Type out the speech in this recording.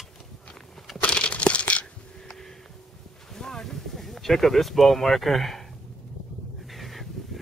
Check out this ball marker.